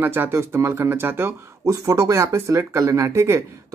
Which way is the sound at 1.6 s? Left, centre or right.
Right.